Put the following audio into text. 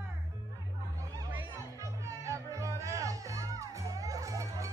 Everyone else.